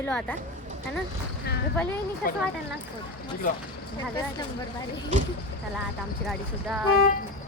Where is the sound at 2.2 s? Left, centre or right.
Left.